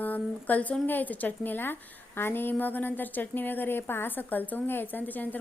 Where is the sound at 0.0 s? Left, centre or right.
Left.